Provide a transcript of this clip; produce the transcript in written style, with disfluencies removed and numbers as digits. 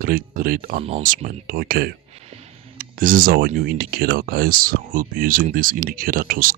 great, great announcement. Okay, this is our new indicator, guys. We'll be using this indicator to